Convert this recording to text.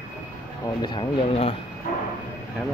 Còn đi thẳng vô hẻm.